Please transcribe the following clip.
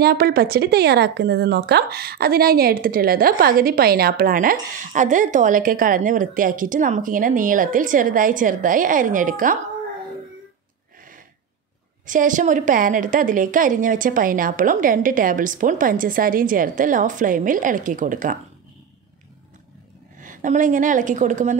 Pineapple പച്ചടി തയ്യാറാക്കുന്നത് നോക്കാം. അതിനായി ഞാൻ എടുത്തിട്ടുള്ളത് പകുതി പൈനാപ്പിളാണ്. അത് തോലൊക്കെ കളഞ്ഞ് വൃത്തിയാക്കിയിട്ട് നമുക്കിങ്ങനെ നീളത്തിൽ ചെറുതായി ചെറുതായി അരിഞ്ഞെടുക്കാം. ശേഷം ഒരു പാൻ എടുത്ത് അതിലേക്ക് അരിഞ്ഞു വെച്ച പൈനാപ്പിളും 2 ടേബിൾ സ്പൂൺ പഞ്ചസാരയും ചേർത്ത് ലോ ഫ്ലെയിമിൽ ഇളക്കി കൊടുക്കാം. നമ്മളിങ്ങനെ ഇളക്കി കൊടുക്കുമ്പോൾ